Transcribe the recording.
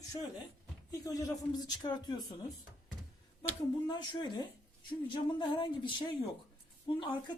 Şöyle ilk önce rafımızı çıkartıyorsunuz. Bakın bunlar şöyle. Çünkü camında herhangi bir şey yok. Bunun arka